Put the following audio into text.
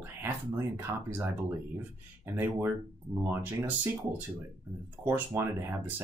500,000 copies, I believe, and they were launching a sequel to it. And of course wanted to have the